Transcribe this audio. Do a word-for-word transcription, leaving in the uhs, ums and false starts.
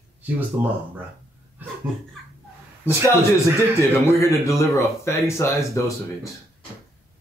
She was the mom, bruh. Nostalgia is addictive, and we're here to deliver a fatty-sized dose of it.